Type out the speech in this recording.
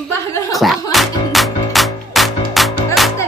Clap.